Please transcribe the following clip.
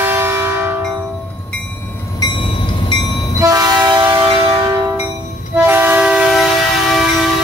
(no speech)